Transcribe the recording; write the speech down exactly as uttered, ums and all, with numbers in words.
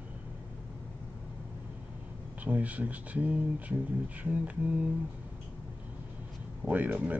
twenty sixteen, Trinka, Trinka. Wait a minute.